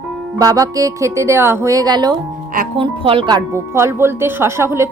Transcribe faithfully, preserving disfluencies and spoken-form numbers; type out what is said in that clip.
বাবাকে খেতে দেওয়া হয়ে গেল, এখন ফল কাটবো। ফল বলতে শশা হলে।